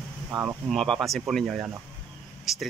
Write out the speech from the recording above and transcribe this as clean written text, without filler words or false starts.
Kung mapapansin po ninyo, yan, oh. Street.